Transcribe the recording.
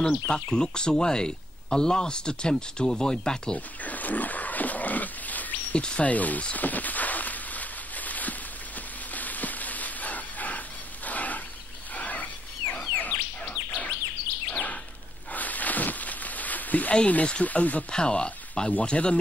Buck looks away, a last attempt to avoid battle. It fails. The aim is to overpower by whatever